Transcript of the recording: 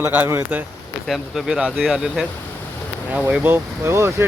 काय मिळतंय. ते सॅम सुद्धा राजही आलेले आहेत आणि हा वैभव, वैभव शेठ.